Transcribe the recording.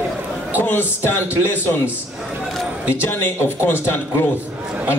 Constant lessons, the journey of constant growth. And